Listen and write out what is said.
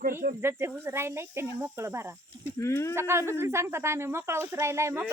ज्याचे ऊस राहिलाय त्यांनी मोकळं भरा. सकाळपासून सांगतात आम्ही मोकळा ऊस राहिलाय, मोकळा.